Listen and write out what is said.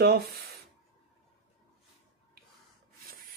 Of.